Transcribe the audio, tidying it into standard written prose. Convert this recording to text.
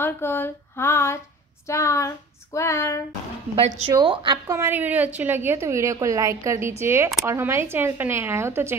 Circle, heart, star, square. बच्चों, आपको हमारी वीडियो अच्छी लगी हो तो वीडियो को लाइक कर दीजिए और हमारे चैनल पर नए आए हो तो चैनल।